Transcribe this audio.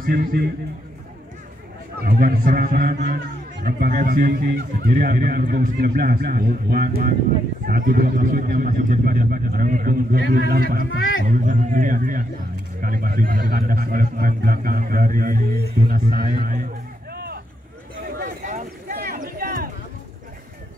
FC melakukan serangan Rempang FC sendirian nomor punggung 19, umpan 1-2 maksudnya masih bisa dibaca. Nomor punggung 28 sendirian sekali masih bisa kandas oleh pemain belakang dari Tunas Sae.